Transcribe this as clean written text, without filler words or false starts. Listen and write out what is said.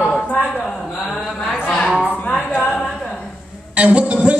My God. My God. My God. My God. And what the